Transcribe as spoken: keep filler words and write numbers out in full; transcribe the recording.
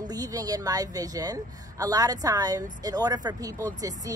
Believing in my vision. A lot of times, in order for people to see